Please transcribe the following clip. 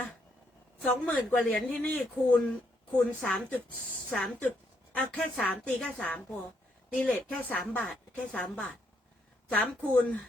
20,000กว่าเหรียญที่นี่คูณ3.3จุดอ่ะแค่สามตีแค่สามพอตี rate แค่3 บาท แค่3 บาท สามคูณ